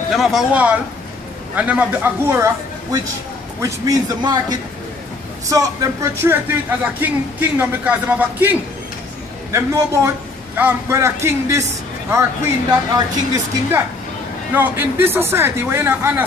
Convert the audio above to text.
Them have a wall, and them have the agora, which means the market. So them portray it as a kingdom because them have a king. Them know about whether king this or queen that or king this, king that. Now in this society where you not honor.